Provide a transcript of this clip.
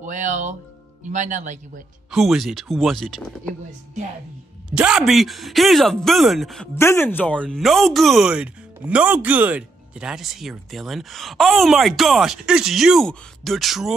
Well, you might not like it, but... Who is it? Who was it? It was Dabby. Dabby? He's a villain. Villains are no good. No good. Did I just hear villain? Oh my gosh, it's you, the troll.